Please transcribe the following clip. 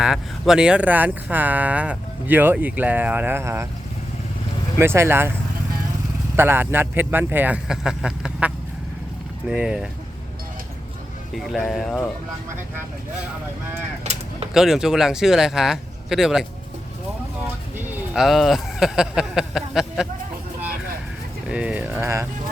วันนี้ร้านค้าเยอะอีกแล้วนะคะ ไม่ใช่ร้านตลาดนัดเพชรบ้านแพง นี่ อีกแล้ว กำลังมาให้ทานหน่อยเด้ออร่อยมาก ก็ดื่มชูกำลังชื่ออะไรคะ ก็ดื่มอะไร เออ โฆษณาด้วย นี่นะฮะ